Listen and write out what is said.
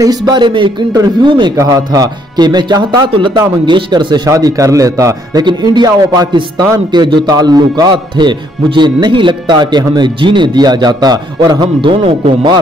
इस बारे में एक इंटरव्यू में कहा था कि मैं चाहता तो लता मंगेशकर से शादी कर लेता, लेकिन इंडिया और पाकिस्तान के जो ताल्लुकात थे मुझे नहीं लगता कि हमें जीने दिया जाता और हम दोनों को मार।